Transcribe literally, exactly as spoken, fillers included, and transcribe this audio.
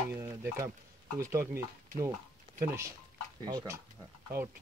Uh, they come. Who was talking me? No, finish. Out. Finish Camp. Out.